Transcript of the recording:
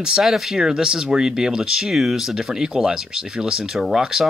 Inside of here, this is where you'd be able to choose the different equalizers. If you're listening to a rock song,